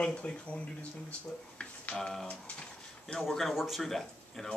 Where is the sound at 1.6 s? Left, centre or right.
Left.